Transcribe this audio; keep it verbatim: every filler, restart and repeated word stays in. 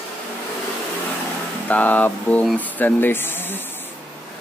Tabung stainless.